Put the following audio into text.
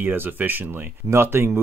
As efficiently. Nothing